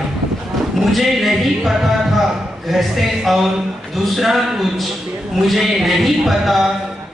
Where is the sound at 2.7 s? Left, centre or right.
Centre.